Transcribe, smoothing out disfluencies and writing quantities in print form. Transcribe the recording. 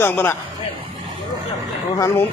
รื่องมันอะ หันผม